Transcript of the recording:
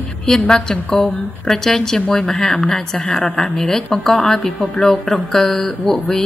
ហ៊ានបើកចង្កូមប្រជែងជាមួយមហាអំណាចសហរដ្ឋអាមេរិក បង្កឲ្យពិភពលោករង្គើវក់វី។